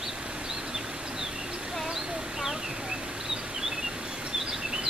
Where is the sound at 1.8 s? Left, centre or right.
Centre.